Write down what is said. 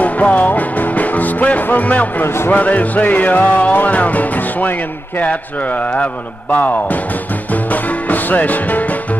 Ball. Split for Memphis where they see you all, and them swinging cats are having a ball. Session.